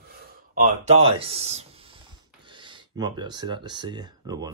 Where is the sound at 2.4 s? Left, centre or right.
Centre.